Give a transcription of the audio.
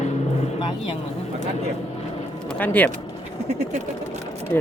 หมากอีหยัง หมากคันเทพ หมากคันเทพ